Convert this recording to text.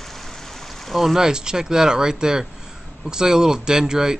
Oh, nice. Check that out right there. Looks like a little dendrite.